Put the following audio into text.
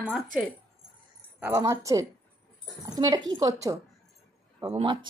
মারছে, বাবা মারছে। আর তুমি এটা কি করছো? বাবা মারছে।